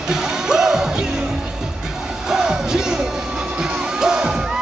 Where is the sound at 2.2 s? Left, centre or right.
Centre.